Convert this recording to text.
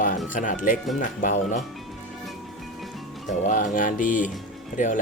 านขนาดเล็กน้ำหนักเบาเนาะ แต่ว่างานดีเรียว